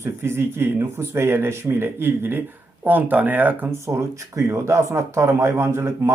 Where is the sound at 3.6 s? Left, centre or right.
Right.